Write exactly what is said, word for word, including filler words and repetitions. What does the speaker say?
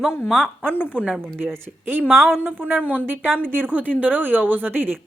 এবং মা অন্নপূর্ণার মন্দির আছে। এই মা অন্নপূর্ণার মন্দিরটা আমি দীর্ঘদিন ধরে ওই অবস্থাতেই দেখতে।